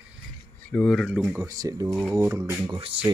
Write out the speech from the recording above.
Lur, lungguh sik, Lur, lungguh sik.